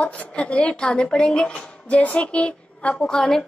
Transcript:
खतरे उठाने पड़ेंगे, जैसे कि आपको खाने।